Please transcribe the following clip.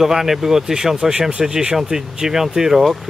Budowany było 1899 rok.